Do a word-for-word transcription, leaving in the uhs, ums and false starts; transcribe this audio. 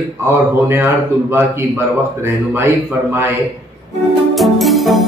और होनहार तुलबा की बर वक्त रहनुमाई फरमाए।